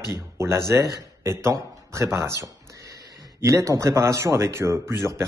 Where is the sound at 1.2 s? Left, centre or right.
Right.